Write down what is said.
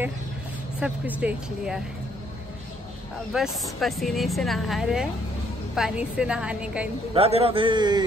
सब कुछ देख लिया, बस पसीने से नहा रहे हैं, पानी से नहाने का इंतजार। राधे राधे।